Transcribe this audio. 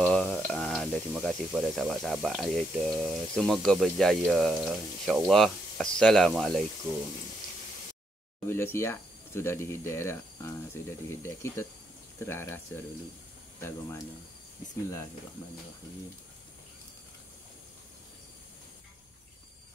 Dan terimo kasih kepado sahabat-sahabat kito. Semoga berjaya, insya-Allah. Assalamualaikum. Bilo siap, sudoh dihide doh. Sudoh dihide. Kito try raso dulu. Lagu mano. Bismillahirrahmanirrahim.